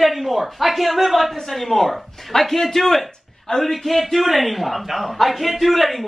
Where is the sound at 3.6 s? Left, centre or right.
Centre.